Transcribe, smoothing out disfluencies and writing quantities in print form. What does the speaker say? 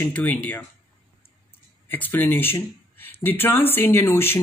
To India. Explanation. The Trans-Indian Ocean